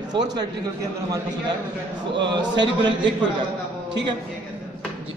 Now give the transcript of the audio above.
Fourth ventricle के अंदर हमारे पास होता है सेरिब्रल एक्वेडक्ट, ठीक है।